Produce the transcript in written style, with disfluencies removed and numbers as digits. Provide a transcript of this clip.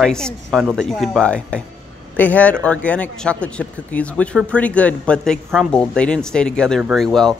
Spice bundle that you could buy. They had organic chocolate chip cookies, which were pretty good, but they crumbled. They didn't stay together very well.